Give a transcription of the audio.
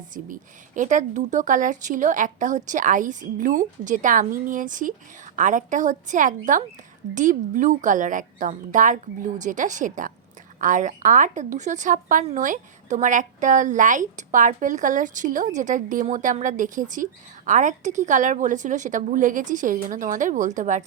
GB. এটা দুটো colour ছিল, একটা হচ্ছে আইস ব্লু যেটা আমি নিয়েছি, আর একটা হচ্ছে একদম deep blue colour, একদম ডার্ক ব্লু যেটা সেটা। আর 8/256-য় তোমার একটা light purple colour ছিল, যেটা ডেমোতে আমরা দেখেছি। আর একটা কি কালার বলেছিল সেটা ভুলে গেছি, সেই জন্য তোমাদের বলতে পারছি।